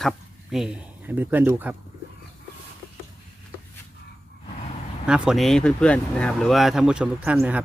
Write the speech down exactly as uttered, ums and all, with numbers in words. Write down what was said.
ครับนี่ให้เพื่อนๆดูครับ หน้าฝนนี้เพื่อนๆนะครับ หรือว่าท่านผู้ชมทุกท่านนะครับ